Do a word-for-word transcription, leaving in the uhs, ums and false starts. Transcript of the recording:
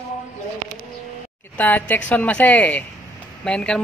Kita cek sound Mas e. Mainkan.